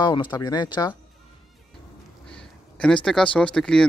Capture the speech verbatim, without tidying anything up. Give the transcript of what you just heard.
O no está bien hecha. En este caso, este cliente